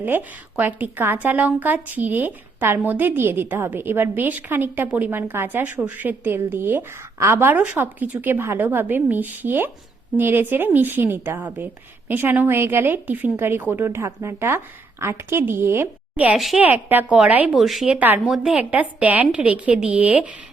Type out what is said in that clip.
কয়েকটি কাঁচা লঙ্কা চিড়ে তার মধ্যে দিয়ে দিতে হবে। এবার বেশ খানিকটা পরিমাণ কাঁচা সর্ষের তেল দিয়ে আবারও সব কিছুকে ভালোভাবে মিশিয়ে নেড়ে চেড়ে মিশিয়ে নিতে হবে। মেশানো হয়ে গেলে টিফিন কারি কৌটোর ঢাকনাটা আটকে দিয়ে গ্যাসে একটা কড়াই বসিয়ে তার মধ্যে একটা স্ট্যান্ড রেখে দিয়ে।